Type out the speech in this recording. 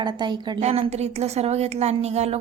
ताईकडे. त्यानंतर इथलं सर्व घेतलं आणि निघालो.